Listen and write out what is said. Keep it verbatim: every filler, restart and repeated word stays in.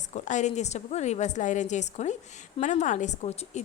Iron చేసేటప్పుడు రివర్స్లో iron చేసుకొని మనం వాడేసుకోవచ్చు.